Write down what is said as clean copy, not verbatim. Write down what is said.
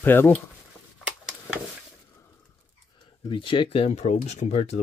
Pedal. If you check them probes compared to the